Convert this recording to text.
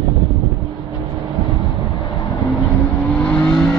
(no speech)